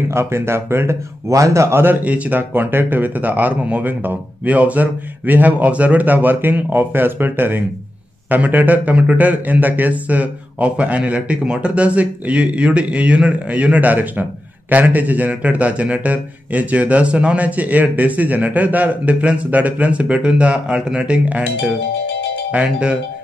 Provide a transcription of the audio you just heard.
Up in the field, while the other is the contact with the arm moving down. We have observed the working of a split ring commutator in the case of an electric motor. Thus unidirectional current is generated. The generator is thus known as a DC generator. The difference between the alternating and